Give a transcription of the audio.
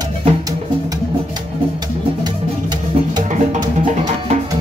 (no speech)